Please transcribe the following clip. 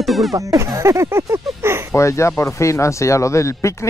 Es tu culpa. Pues ya por fin han sellado lo del picnic.